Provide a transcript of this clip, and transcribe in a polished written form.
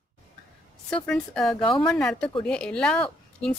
So friends, government நடத்தக்கூடிய எல்லா